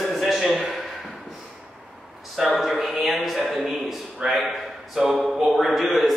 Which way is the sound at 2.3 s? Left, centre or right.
Centre.